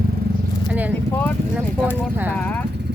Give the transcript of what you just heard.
อันนี้ ป่น น้ำป่นค่ะ ปลา